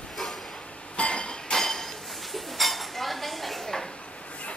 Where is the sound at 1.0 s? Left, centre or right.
Left.